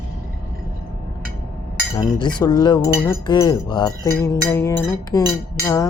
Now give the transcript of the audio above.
நன்றி சொல்ல உனக்கு வார்த்தை இல்லை எனக்கு. நான்.